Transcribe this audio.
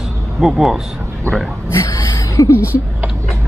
Bu olsun. Buraya.